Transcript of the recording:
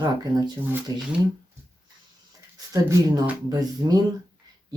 Раки на цьому тижні. Стабільно, без змін.